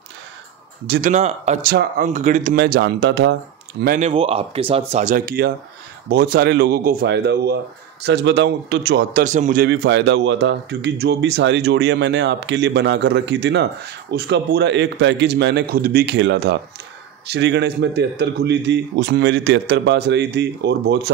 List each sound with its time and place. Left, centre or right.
0.8 s speech: right
1.1 s speech: right
3.8 s speech: right
4.1 s speech: right
9.2 s speech: right
9.7 s speech: right